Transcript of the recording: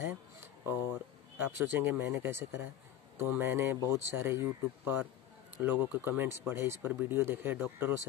है। और आप सोचेंगे मैंने कैसे करा, तो मैंने बहुत सारे यूट्यूब पर लोगों के कमेंट्स पढ़े, इस पर वीडियो देखे, डॉक्टरों से।